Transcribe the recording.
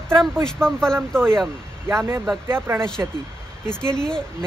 पत्रम पुष्पम फलम तोयम या मे भक्त्या प्रणश्यति। किसके लिए?